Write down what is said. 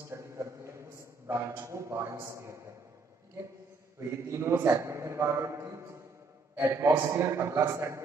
Study करते हैं उस ब्रांच को बायोस्फीयर कहते हैं। ठीक है, तो ये तीनों सेगमेंट एनवायरनमेंट थी। एटमॉस्फेयर अगला सेगमेंट।